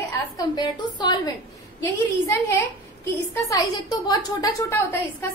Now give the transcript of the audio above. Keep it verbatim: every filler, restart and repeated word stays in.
As compare to solvent. यही reason है कि इसका साइज एक तो बहुत छोटा छोटा होता है, इसका।